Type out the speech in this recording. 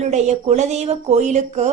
உங்களுடைய குலதெய்வ கோயிலுக்கு.